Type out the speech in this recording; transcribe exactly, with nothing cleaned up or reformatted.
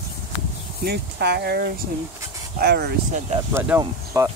New tires, and I already said that, but don't, but.